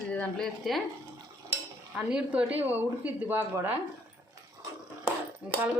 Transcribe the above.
దాంట్లో వేస్తే ఆ నీరుతోటి ఉడికిద్ది బాగా కూడా. కలబె.